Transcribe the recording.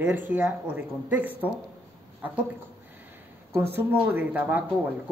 Alergia o de contexto atópico. Consumo de tabaco o alcohol.